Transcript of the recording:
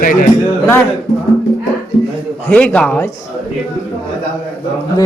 नाही. हे गाज.